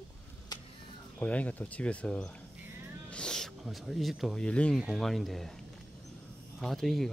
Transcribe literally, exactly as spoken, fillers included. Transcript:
고양이가 또 집에서 하면서 이 집도 열린 공간인데, 아, 또 여기가.